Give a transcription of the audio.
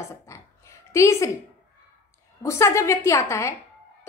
सकता है। तीसरी, गुस्सा जब व्यक्ति आता है।